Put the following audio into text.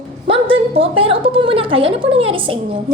Ma'am, dun po, pero upo po muna kayo. Ano po nangyari sa inyo?